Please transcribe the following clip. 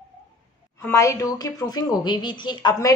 हमारी डो की प्रूफिंग हो गई हुई थी। अब मैं